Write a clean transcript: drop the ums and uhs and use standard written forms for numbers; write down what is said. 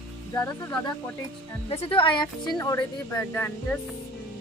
ज़्यादा से ज़्यादा cottage and वैसे तो I have seen already, but I'm just.